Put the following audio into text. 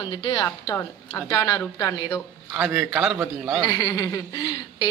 வந்துட்டு அப்டான் ஆர் உப்டான் ஏதோ. அது கலர் பார்த்தீங்களா?